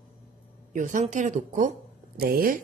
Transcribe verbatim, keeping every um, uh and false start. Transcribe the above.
이 상태로 놓고 내일.